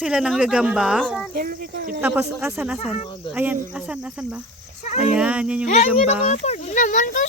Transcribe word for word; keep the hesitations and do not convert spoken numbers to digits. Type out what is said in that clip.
Sila ng gagamba. Tapos, asan, asan? Ayan, asan, asan ba? Ayan, yan yung gagamba. Naman ko.